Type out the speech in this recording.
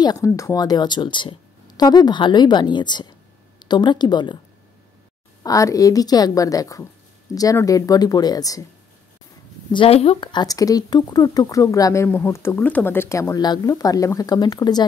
এখন ধোঁয়া দেওয়া চলছে। তবে ভালোই বানিয়েছে, তোমরা কি বলো? আর এদিকে একবার দেখো, যেন ডেড বডি পড়ে আছে। যাই হোক, আজকের এই টুকরো টুকরো গ্রামের মুহূর্তগুলো তোমাদের কেমন লাগলো পারলে আমাকে কমেন্ট করে জানিও।